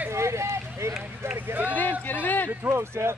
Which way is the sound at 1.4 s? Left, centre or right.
Right.